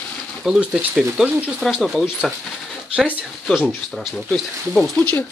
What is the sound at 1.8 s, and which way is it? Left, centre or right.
Speech, centre.